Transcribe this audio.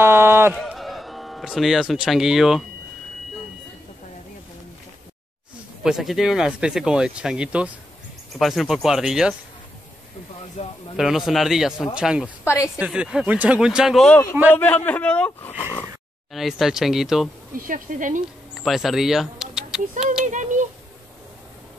Personillas, un changuillo. Pues aquí tiene una especie como de changuitos que parecen un poco ardillas. Pero no son ardillas, son changos. Parece. Un chango, un chango. ¡Oh, oh, mira, mira, mira! Ahí está el changuito. Il cherche ses amis. Que parece ardilla. Ils sont mes amis.